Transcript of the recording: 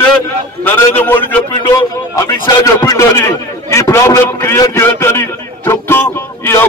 నరేంద్ర మోడీ చెప్పిండో, అమిత్ షా చెప్పిండో అని ఈ problem create చేయొద్దని చెప్తూ ఈ.